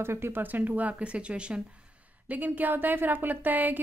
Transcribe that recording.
50% हुआ आपकी सिचुएशन, लेकिन क्या होता है फिर आपको लगता है कि।